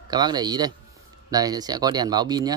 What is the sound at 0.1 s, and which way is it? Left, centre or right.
A man's voice, centre.